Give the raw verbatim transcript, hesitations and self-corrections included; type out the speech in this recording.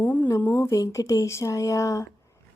ఓం నమో వెంకటేశాయ.